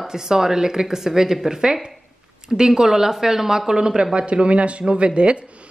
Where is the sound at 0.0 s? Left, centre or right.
Centre.